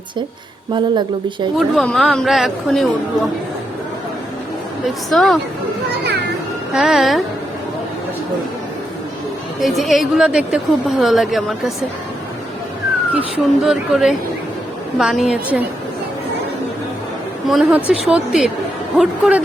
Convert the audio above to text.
ভালো লাগলো বিষয়টা। উঠবো মা, আমরা এক্ষুনি উঠবো। দেখছো? হ্যাঁ, এই যে এইগুলো দেখতে খুব ভালো লাগে আমার কাছে, কি সুন্দর করে বানিয়েছে, মনে হচ্ছে সত্যি। হুট করে।